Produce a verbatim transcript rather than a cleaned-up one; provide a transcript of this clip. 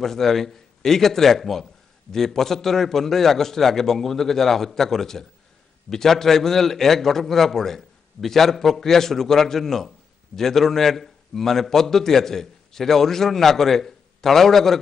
সাথে আমি এই ক্ষেত্রে একমত যে পঁচাত্তরের পনেরোই আগস্টের আগে বঙ্গবন্ধুকে যারা হত্যা করেছেন, বিচার ট্রাইব্যুনাল এক গঠন করার পরে বিচার প্রক্রিয়া শুরু করার জন্য যে ধরনের মানে পদ্ধতি আছে সেটা অনুসরণ না করে তাড়াহুড়া করে।